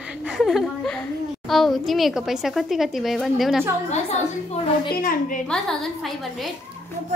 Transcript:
औ, तिमीहरूको पैसा कति कति भयो भनिदेऊ न। 1400. 1500.